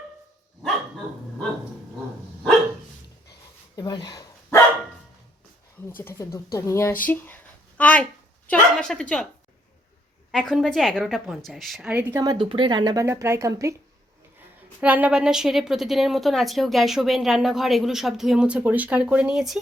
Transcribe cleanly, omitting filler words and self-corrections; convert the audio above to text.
এবার নিচে থেকে দুধটা নিয়ে আসি। আয় চল আমার সাথে চল। এখন বাজে 11:50, আর এদিকে আমার দুপুরে রান্নাবান্না প্রায় কমপ্লিট। রান্নাবান্না সেরে প্রতিদিনের মতন আজকেও গ্যাস ওভেন, রান্নাঘর এগুলো সব ধুয়ে মুছে পরিষ্কার করে নিয়েছি।